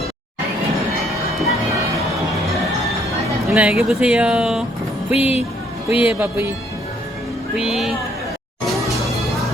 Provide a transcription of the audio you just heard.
유나 여기 보세요. V, V 해봐, V. V.